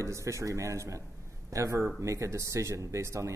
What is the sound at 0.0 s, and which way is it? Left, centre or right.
Speech, right.